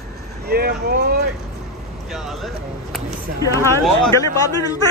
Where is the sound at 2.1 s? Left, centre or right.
Centre.